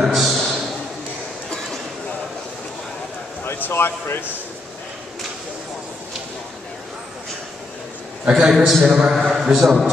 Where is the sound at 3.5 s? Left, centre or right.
Left.